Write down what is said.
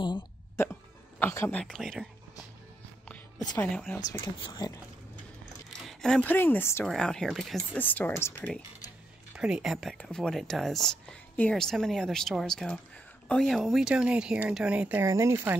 So I'll come back later. Let's find out what else we can find. And I'm putting this store out here because this store is pretty, pretty epic of what it does. You hear so many other stores go, oh yeah, well we donate here and donate there, and then you find